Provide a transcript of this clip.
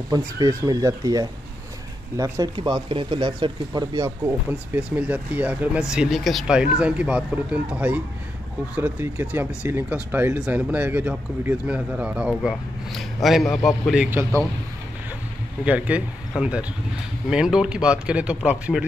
Open space मिल जाती है। Left side की बात करें तो लेफ़्ट साइड के ऊपर भी आपको ओपन स्पेस मिल जाती है। अगर मैं सीलिंग के स्टाइल डिज़ाइन की बात करूँ तो इंतहाई खूबसूरत तरीके से यहाँ पे सीलिंग का स्टाइल डिज़ाइन बनाया गया, जो आपको वीडियोज़ में नज़र आ रहा होगा। आए मैं अब आपको लेकर चलता हूँ घर के अंदर। मेन डोर की बात करें तो अप्रॉक्सीमेटली।